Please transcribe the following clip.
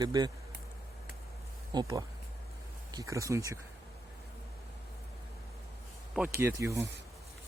Гриби. Опа, який красунчик. Пакет його.